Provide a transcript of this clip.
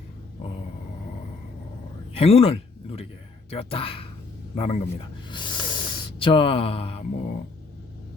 행운을 누리게 되었다라는 겁니다. 자, 뭐.